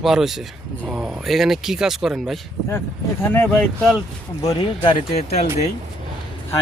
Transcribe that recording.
পার হয়েছে। ও, এখানে কি কাজ করেন ভাই? এখানে ভাই তেল ভরি, গাড়িতে তেল দেই।